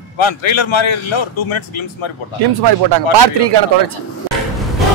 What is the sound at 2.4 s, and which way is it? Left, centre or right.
Speech, right.